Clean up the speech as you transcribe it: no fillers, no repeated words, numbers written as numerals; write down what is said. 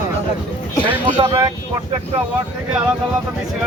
সেই মোতাবেক প্রত্যেকটা ওয়ার্ড থেকে আলাদা আলাদা মিছিল।